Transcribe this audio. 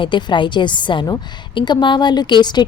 అయితే ఫ్రై చేస్తాను. ఇంకా మా వాళ్ళు కేసరి.